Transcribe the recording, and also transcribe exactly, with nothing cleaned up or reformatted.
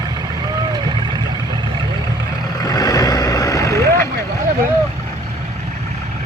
เออไม่ไหวแล้วเว้ย